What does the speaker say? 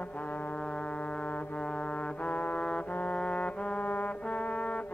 (no speech)